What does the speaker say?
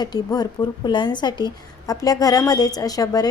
भरपूर फुलांसाठी आपल्या घरामध्येच अशा बऱ्याच.